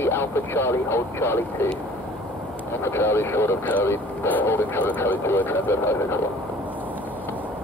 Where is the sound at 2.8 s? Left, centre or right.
Left.